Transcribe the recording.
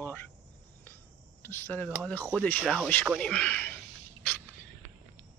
دوست داره به حال خودش رهاش کنیم.